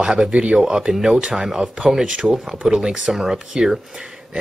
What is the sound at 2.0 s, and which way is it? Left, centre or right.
Speech, right.